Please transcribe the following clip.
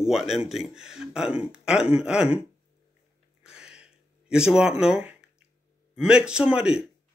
What them think. And you see what happened now? Make somebody.